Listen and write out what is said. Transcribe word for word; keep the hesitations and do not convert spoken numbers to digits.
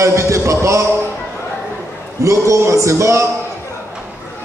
Invité papa Noko Manseba.